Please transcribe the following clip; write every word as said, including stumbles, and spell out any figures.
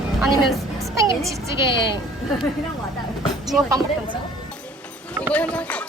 아니면 스- 스팸 김치찌개 주먹밥 먹던지. 이거 현재 할까?